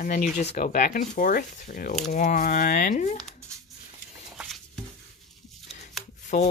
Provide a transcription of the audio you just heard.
And then you just go back and forth. We're gonna go one, fold.